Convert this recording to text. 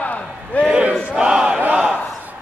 Euskaraz!